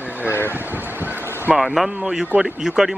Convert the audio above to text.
まあ何のゆかり。